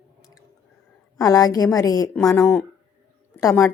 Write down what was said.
అలాగే మరి మనం టమాటా.